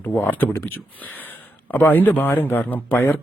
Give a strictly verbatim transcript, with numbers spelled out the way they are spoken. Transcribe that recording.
വാർത്ത് പിടിപ്പിച്ചു. അപ്പോൾ അതിന്റെ ഭാരം കാരണം പയർ.